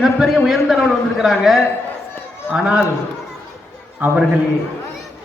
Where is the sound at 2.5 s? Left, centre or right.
Centre.